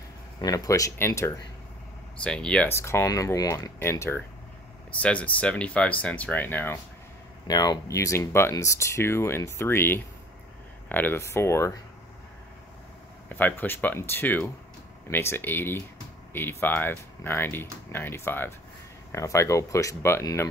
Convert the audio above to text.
I'm going to push enter, saying yes, column number 1, enter. It says it's 75 cents right now. Now, using buttons 2 and 3 out of the 4, if I push button 2, it makes it 80, 85, 90, 95. Now, if I go push button number